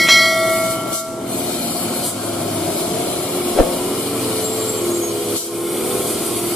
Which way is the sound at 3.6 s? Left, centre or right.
Centre.